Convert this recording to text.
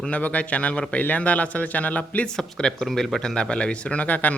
पूर्ण बघा. चॅनलवर पहिल्यांदा आला असेल तर चॅनलला प्लीज सबस्क्राईब करून बेल बटन दाबायला विसरू नका, कारण.